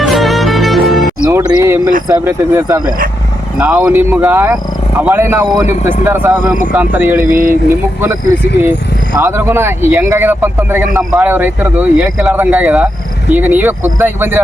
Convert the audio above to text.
ನೋಡ್ರಿ MLA ಸಾಹೇಬ್ರೆ, ತಹಸೀಲ್ದಾರ್ ಸಾಹೇಬ್ರೆ, ನಾವು ನಿಮ್ಗೆ ಅವಳೇ ನಾವು ನಿಮ್ಮ ತಹಸೀಲ್ದಾರ್ ಸಾಹೇಬ್ರ ಮುಖಾಂತರ ಹೇಳಿವಿ, ನಿಮಗೂ ತಿಳಿಸಿವಿ. ಆದ್ರೂ ಈಗ ಹೆಂಗಾಗ್ಯದಪ್ಪ ಅಂತಂದ್ರೆ ಈಗ ನಮ್ಮ ಬಾಳೆ ರೈತರದು ಹೇಳ್ಕೆಲಾರ್ದಂಗೆ ಆಗ್ಯದ. ಈಗ ನೀವೇ ಖುದ್ದಾಗಿ ಬಂದಿರ.